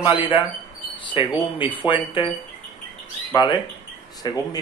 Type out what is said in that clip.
Normalidad, según mi fuente, ¿vale? Según mi